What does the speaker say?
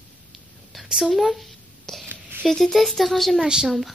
Truc sur moi. Je déteste ranger ma chambre.